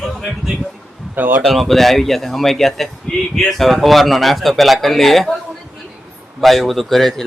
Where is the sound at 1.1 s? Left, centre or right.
Right.